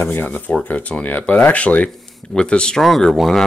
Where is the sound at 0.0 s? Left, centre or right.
Left.